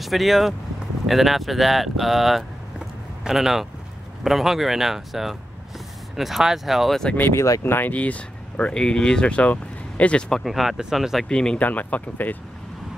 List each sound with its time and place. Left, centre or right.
0.0 s speech: centre
7.3 s speech: left
7.6 s speech: left
7.9 s speech: left
10.4 s speech: centre
11.2 s speech: centre
11.6 s speech: left